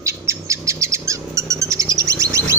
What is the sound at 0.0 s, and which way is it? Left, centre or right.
Bird, right.